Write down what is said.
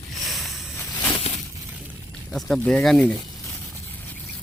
আজকে ব্যাগ আনি নাই।